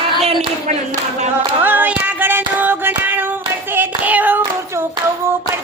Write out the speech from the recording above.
તેની પણ ન ઓ આગળનું ગણાણું પડશે, દેવું ચૂકવવું.